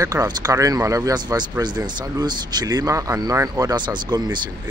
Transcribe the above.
Aircraft carrying Malawi's Vice President Saulos Chilima and 9 others has gone missing.